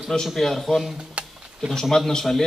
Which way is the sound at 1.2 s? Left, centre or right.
Right.